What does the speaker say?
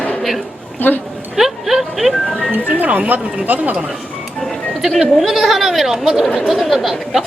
내가. 친구랑 안 맞으면 좀 짜증나잖아요. 그치, 근데 모르는 사람이랑 안 맞으면 더 짜증나지 않을까?